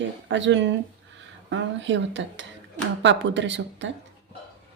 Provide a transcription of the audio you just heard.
अजून हे होतात, पापुद्रे सुटतात.